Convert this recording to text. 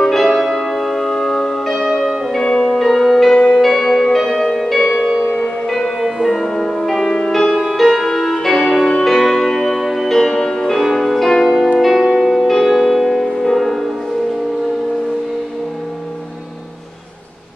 (no speech)